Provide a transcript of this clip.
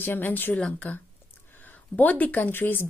And Sri Lanka. Both the countries.